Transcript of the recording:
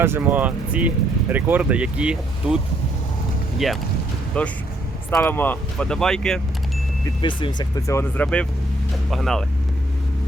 Покажемо ці рекорди, які тут є. Тож ставимо вподобайки, підписуємося, хто цього не зробив. Погнали!